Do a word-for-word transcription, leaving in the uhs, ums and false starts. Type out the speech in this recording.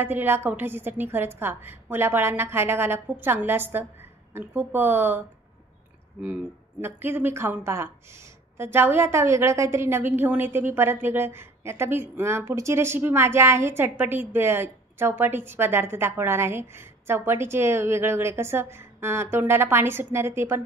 नवरात्रीला कवठाची चटणी खरंच खा, मुलाबाळांना खायला घाला, खूप चांगलं असतं आणि खूप नक्की तुम्ही खाऊन पहा. तर जाऊया आता वेगळं काहीतरी नवीन घेऊन येते मी परत वेगळं. आता मी पुढची रेसिपी माझ्या आहे चटपटीत चौपाटीचे पदार्थ दाखवणार आहे. चौपाटीचे वेगळे वेगळे कसं तोंडाला पाणी सुटणारे ते पण.